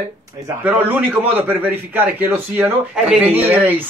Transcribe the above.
Esatto. Però l'unico modo per verificare che lo siano è venire il